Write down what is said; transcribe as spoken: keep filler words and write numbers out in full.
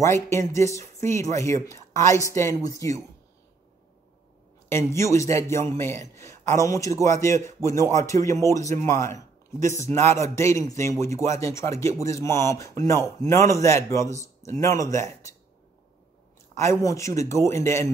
Right in this feed right here, I stand with you. And you is that young man. I don't want you to go out there with no ulterior motives in mind. This is not a dating thing where you go out there and try to get with his mom. No, none of that, brothers. None of that. I want you to go in there and